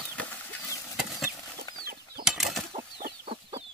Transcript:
(no speech)